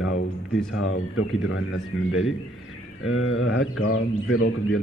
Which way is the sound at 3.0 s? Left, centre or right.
Left.